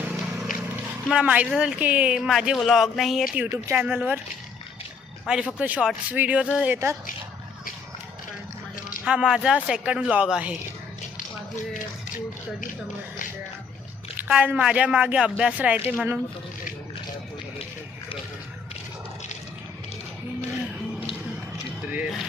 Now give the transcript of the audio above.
तुम्हाला माहीत असेल की माझे व्लॉग नाही आहेत यूट्यूब चॅनलवर, माझे फक्त शॉर्ट्स व्हिडिओज येतात. हा माझा सेकंड व्लॉग आहे. माझे स्कूल स्टडी समोर. कारण माझ्या मागे अभ्यास राहते म्हणून.